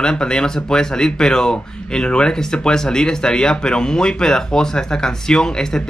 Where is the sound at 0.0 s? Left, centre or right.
Left.